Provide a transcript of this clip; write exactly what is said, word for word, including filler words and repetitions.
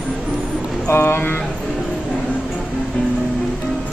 Um,